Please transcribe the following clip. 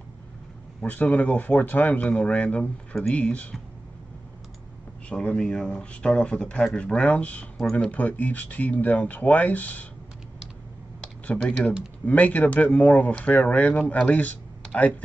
We're still going to go 4 times in the random for these. So let me start off with the Packers-Browns. We're going to put each team down twice to make it a bit more of a fair random. At least I